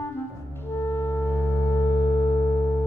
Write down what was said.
(no speech)